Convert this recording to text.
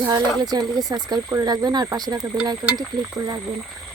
ভালো লাগলে চ্যানেলটিকে সাবস্ক্রাইব করে রাখবেন আর পাশে রাখা বেল আইকনটি ক্লিক করে রাখবেন।